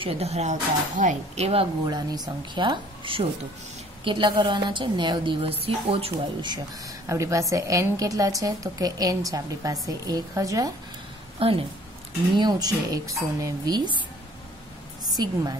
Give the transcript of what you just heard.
ધરાવતા હોય એવા ગોળાની સંખ્યા શોધો. કેટલા કરવાના છે? 90 દિવસથી ઓછું આયુષ્ય. આપણી પાસે એન કેટલા છે? તો કે એન છે આપણી પાસે 1000 અને મ્યુ છે 120, સિગ્મા.